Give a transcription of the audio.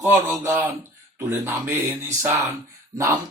কর গান, তুলে নামে নিশান, নাম।